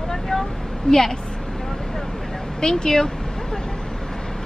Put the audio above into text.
Yes. Thank you.